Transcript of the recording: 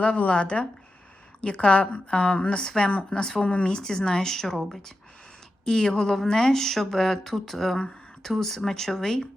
Влада, яка на своєму місці знає, що робить. І головне, щоб тут туз мечовий.